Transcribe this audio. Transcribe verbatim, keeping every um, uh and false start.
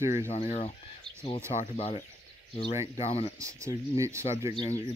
Series on arrow, so we'll talk about it. The rank dominance. It's a neat subject, and